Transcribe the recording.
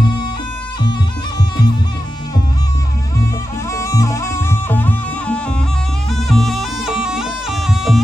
(no speech)